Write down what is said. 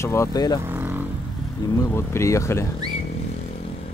Отеля. И мы вот приехали.